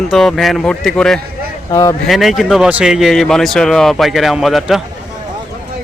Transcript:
তো ভ্যান ভর্তি করে ভ্যানেই কিন্তু বসে এই বানেশ্বর পাইকারি আম বাজারটা।